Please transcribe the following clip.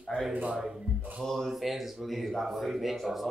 Everybody in the hood. Fans is really got make a.